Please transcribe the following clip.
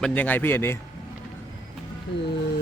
มันยังไงพี่อันนี้ คือ